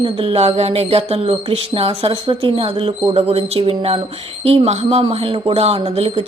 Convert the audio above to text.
నదుల్లాగానే గతంలో కృష్ణ, సరస్వతీ నదులు కూడా గురించి విన్నాను. ఈ మహమా మహల్ను కూడా ఆ నదులకు